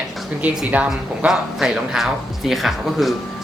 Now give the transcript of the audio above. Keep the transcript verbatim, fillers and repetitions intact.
กางเกงสีดำผมก็ใส่รองเท้าสีขาวก็คือ